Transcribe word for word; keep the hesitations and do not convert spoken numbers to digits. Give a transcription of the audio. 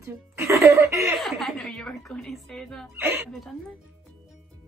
I know you were going to say that. Have I done that?